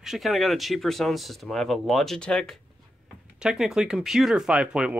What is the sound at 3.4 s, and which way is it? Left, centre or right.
Speech, centre.